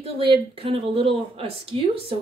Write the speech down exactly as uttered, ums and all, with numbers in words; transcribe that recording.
The lid kind of a little askew so